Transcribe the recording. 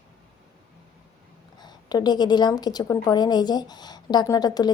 তো ঢেকে দিলাম। কিছুক্ষণ পরে এই যে ঢাকনাটা তুলে।